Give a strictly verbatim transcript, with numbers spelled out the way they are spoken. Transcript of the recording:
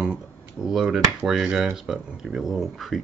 Loaded for you guys, but I'll give you a little pre.